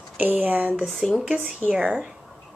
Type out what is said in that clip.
And the sink is here.